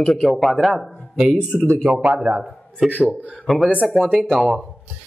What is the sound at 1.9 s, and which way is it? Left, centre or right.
Speech, right.